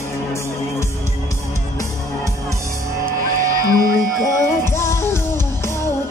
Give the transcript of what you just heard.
Nilakaw.